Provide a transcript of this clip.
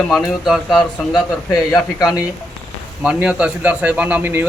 मानवाधिकार संघातर्फे या ठिकाणी माननीय तहसीलदार साहेबांना आम्ही निवेदन.